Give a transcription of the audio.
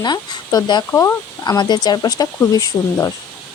না। তো দেখো আমাদের চারপাশটা খুবই সুন্দর।